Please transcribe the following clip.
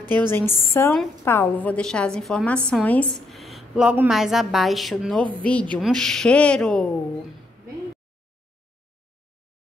Mateus, em São Paulo. Vou deixar as informações logo mais abaixo no vídeo. Um cheiro!